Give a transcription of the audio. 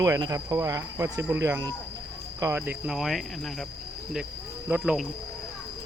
ด้วยนะครับ เพราะว่าวัดศรีบุญเรือง ก็เด็กน้อยนะครับ เด็กลดลง